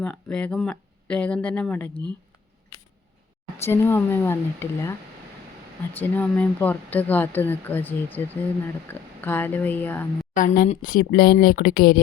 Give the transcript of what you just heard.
വേഗം വേഗം തന്നെ മടങ്ങി. അച്ഛനും അമ്മയും വന്നിട്ടില്ല. അച്ഛനും അമ്മയും പുറത്ത് കാത്തു നിൽക്കുക ചെയ്തത്. കാല് വയ്യ. കണ്ണൻ സിപ്പ് ലൈനിലേക്കൂടി കയറി.